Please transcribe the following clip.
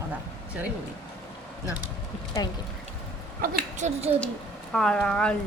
അതാ ചെറിയ puri. Thank you. അത് ചെറിയ ചെറിയ.